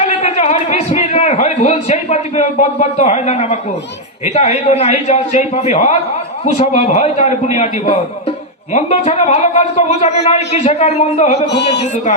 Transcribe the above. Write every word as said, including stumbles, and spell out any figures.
যাহার বিস্মিনার হয় ভুল, সেই পাতি বদবদ্ধ হয় না নামাকুল। এটা হেত নাহি যা সেই পাপি হত, কুস্বভাব হয় তার বুনিয়াদি বধ। মন্দ ছাড়া ভালো কাজ কবু জানে নাই, কিসে কার মন্দ হবে খুঁজে শুধু তাই।